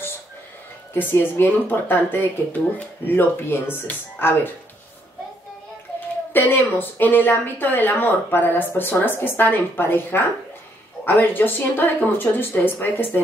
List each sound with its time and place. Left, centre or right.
0.9 s speech: left
6.3 s speech: left